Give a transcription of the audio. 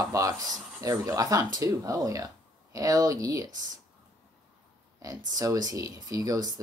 Box. There we go. I found two. Hell yeah. Hell yes. And so is he. If he goes to